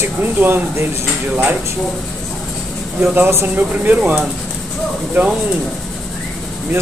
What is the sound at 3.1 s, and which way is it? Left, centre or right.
Speech, right.